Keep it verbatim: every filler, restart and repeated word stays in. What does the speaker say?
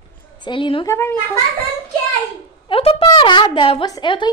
Ele nunca vai me Tá fazendo o que aí? Eu tô parada. Você, eu tô.